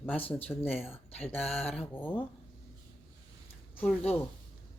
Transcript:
맛은 좋네요. 달달하고 굴도.